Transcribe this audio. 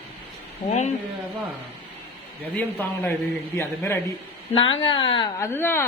அதான் எதையும் தாங்கல இது இடி, அது மாதிரி அடி. நாங்க அதுதான்.